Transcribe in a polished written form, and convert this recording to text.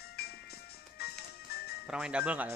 Pernah main double nggak?